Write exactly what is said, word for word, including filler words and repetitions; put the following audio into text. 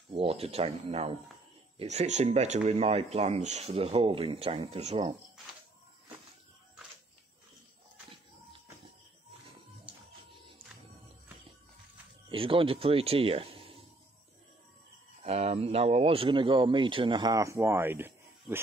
water tank now. It fits in better with my plans for the holding tank as well. He's going to put it here. Um, now I was going to go a metre and a half wide. With